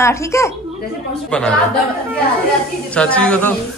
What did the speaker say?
ठीक है। बना चाची को तो।